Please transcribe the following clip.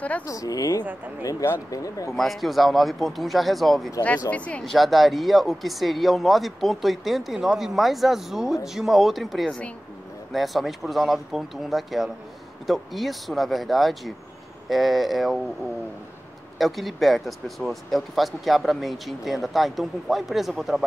Azul. Sim, Exatamente. Lembrado, bem lembrado. Por mais que usar o 9.1 já resolve. Já é suficiente. Já daria o que seria o 9.89 mais azul de uma outra empresa. Sim. Né? Somente por usar o 9.1 daquela. Então, isso, na verdade, é o que liberta as pessoas, é o que faz com que abra a mente e entenda, tá, então com qual empresa eu vou trabalhar?